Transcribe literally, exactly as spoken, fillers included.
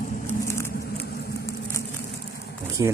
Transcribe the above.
โอเค